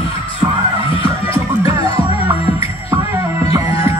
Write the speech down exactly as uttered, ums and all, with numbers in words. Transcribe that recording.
조금 더. Yeah.